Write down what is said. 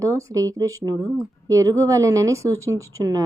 శ్రీకృష్ణుడు ఎరుగవలెనని సూచించుచున్నాడు.